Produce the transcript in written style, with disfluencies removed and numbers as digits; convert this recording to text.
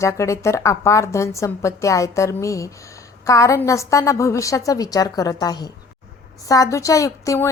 माझ्याकडे तर अपार धनसंपत्ती आहे, तर मी कारण नसताना भविष्याचा विचार करत आहे. साधूच्या युक्तीमुळे.